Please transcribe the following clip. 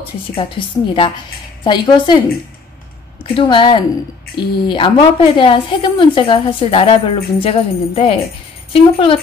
제시가 됐습니다. 자, 이것은 그동안 이 암호화폐에 대한 세금 문제가 사실 나라별로 문제가 됐는데 싱가포르 같은